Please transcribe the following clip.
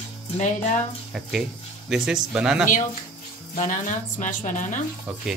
Maida. Okay. This is banana. Milk, banana, smashed banana. Okay.